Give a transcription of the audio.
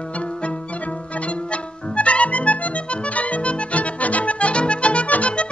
(no speech)